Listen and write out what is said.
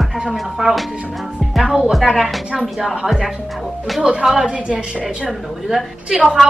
它上面的花纹是什么样子。然后我大概横向比较了好几家品牌，我最后挑到这件是 H&M 的，我觉得这个花。